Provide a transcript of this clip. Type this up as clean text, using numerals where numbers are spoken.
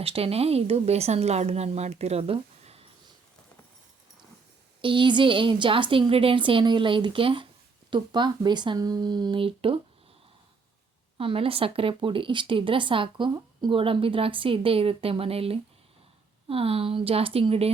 ಅಷ್ಟೇ. ಇದು ಬೇಸನ್ ಲಾಡು ನಾನು ಮಾಡ್ತಿರೋದು. ಈಸಿ, ಜಾಸ್ತಿ ಇಂಗ್ರೀಡಿಯೆಂಟ್ಸ್ ಏನೂ ಇಲ್ಲ ಇದಕ್ಕೆ. ತುಪ್ಪ, ಬೇಸನ್ ಹಿಟ್ಟು, ಆಮೇಲೆ ಸಕ್ಕರೆ ಪುಡಿ ಇಷ್ಟಿದ್ದರೆ ಸಾಕು. ಗೋಡಂಬಿ, ದ್ರಾಕ್ಷಿ ಇದ್ದೇ ಇರುತ್ತೆ ಮನೆಯಲ್ಲಿ. ಜಾಸ್ತಿ ಇಂಗ್ರೀಡಿಯೆಂಟ್ಸ್.